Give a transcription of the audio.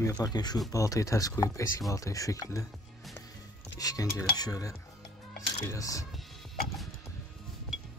Yaparken şu baltayı ters koyup eski baltayı şu şekilde işkenceyle şöyle sıkacağız.